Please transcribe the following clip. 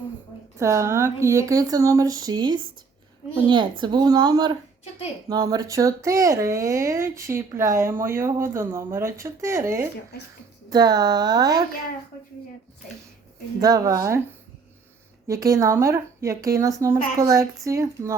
Ой, тут Так, і який це номер 6? Ні. Ні, це був номер 4. Номер 4. Чіпляємо його до номера 4. Все, ось такий. Так, Я хочу взяти цей. Давай. Який номер? Який у нас номер з Перший. колекції?